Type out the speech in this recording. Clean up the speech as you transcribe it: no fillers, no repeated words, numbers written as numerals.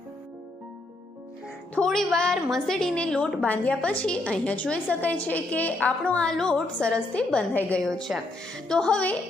થોડી વાર મસળીને લોટ બાંધ્યા પછી અહીંયા જોઈ શકાય છે કે આપણો આ લોટ સરસથી બંધાઈ ગયો છે. તો હવે